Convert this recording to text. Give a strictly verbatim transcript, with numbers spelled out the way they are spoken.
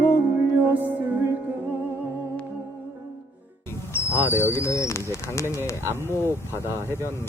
울렸을까? 아, 네, 여기는 이제 강릉의 안목 바다 해변.